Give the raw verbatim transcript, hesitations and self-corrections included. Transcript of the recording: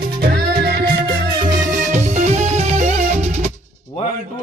One two.